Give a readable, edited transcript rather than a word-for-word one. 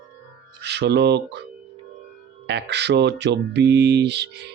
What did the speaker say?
শ্লোক 124।